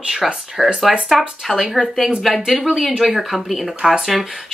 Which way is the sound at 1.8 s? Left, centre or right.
Centre.